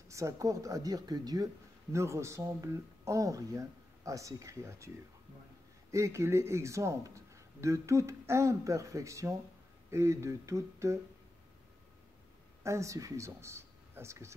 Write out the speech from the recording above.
S'accordent à dire que Dieu ne ressemble en rien à ses créatures et qu'il est exempt de toute imperfection et de toute insuffisance. Est-ce que c'est